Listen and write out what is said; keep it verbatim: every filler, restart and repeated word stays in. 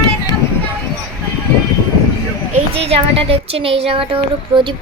এই যে জায়গাটা দেখছেন, এই জায়গাটা হলো প্রদীপ।